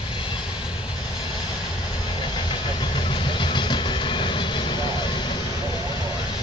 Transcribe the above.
(no speech)